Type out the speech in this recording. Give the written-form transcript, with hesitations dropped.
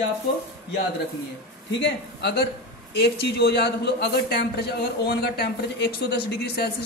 आपको याद रखनी है, ठीक है। अगर एक चीज और याद रख लो, अगर ओवन का टेम्परेचर 110 डिग्री Celsius.